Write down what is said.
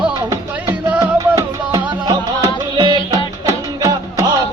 ఆహుతైన అమరులారా. సమాధులే కట్టంగా.